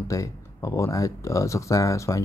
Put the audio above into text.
ទេបងប្អូនអាចសិក្សាស្វែង។